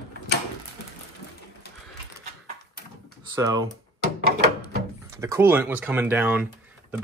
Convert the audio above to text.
So the coolant was coming down the